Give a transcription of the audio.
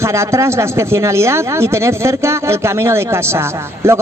Dejar atrás la excepcionalidad y tener cerca el camino de casa. Lo